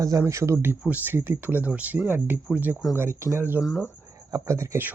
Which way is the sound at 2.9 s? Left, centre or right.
Right.